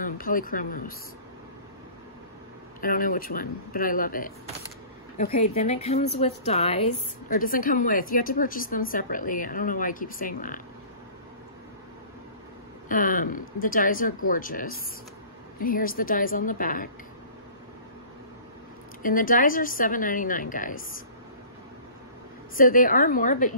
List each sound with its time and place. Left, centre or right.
0.0 s speech: left
2.8 s a woman's voice: left
12.8 s a woman's voice: left
19.0 s a woman's voice: left
22.6 s a woman's voice: left